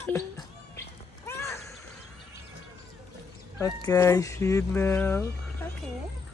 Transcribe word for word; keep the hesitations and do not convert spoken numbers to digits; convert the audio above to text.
Okay, feed now. Okay.